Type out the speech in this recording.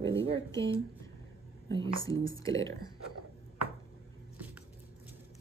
Really working. I use loose glitter.